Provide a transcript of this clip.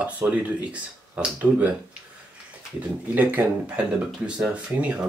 Absolue de x. ردوا البال، إذا الا كان بحال دابا plus l'infini.